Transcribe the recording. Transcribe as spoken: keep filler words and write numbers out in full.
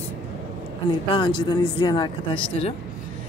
Hani daha önceden izleyen arkadaşlarım.